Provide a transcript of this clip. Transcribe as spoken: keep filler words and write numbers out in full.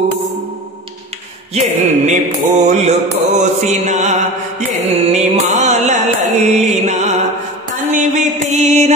ఎన్ని పూలు కోసినా ఎన్ని మాలలల్లినా తనివి తీర.